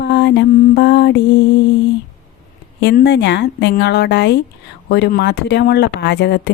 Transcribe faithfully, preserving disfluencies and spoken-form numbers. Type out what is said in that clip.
വാനമ്പാടി. ഇന്ന് ഞാൻ നിങ്ങളോടായി ഒരു മധുരമുള്ള പാചകത്തിന്.